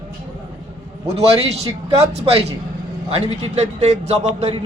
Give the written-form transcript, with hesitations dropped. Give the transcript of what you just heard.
बुधवारी शिक्काच पाहिजे. आणि मी तिथल्या तिथे एक जबाबदारी.